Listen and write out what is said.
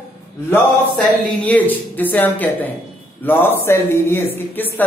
Law of cell lineage जिसे हम कहते हैं, law of cell lineage कि किस तरह।